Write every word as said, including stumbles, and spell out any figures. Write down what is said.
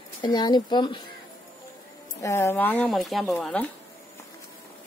ഞാനിപ്പം മാങ്ങ മുറിക്കാൻ പോവാണ്.